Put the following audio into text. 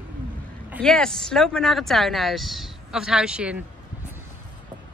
Yes, loop maar naar het tuinhuis. Of het huisje in.